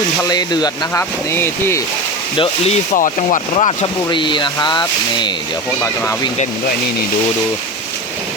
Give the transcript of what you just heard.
ทะเลเดือดนะครับ นี่ที่เดอะรีสอร์ทจังหวัดราชบุรีนะครับ นี่เดี๋ยวพวกเราจะมาวิ่งเล่นกันด้วยนี่นี่ดูดู